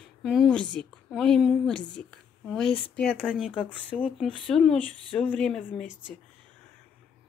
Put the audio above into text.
Мурзик, ой, Мурзик. Ой, спят они как всю ночь, все время вместе.